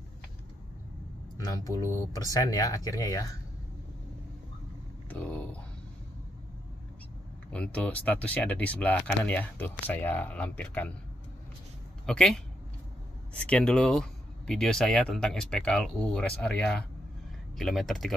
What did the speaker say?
60% ya akhirnya ya. Tuh. Untuk statusnya ada di sebelah kanan ya. Tuh saya lampirkan. Oke. Sekian dulu video saya tentang SPKLU rest area kilometer 13.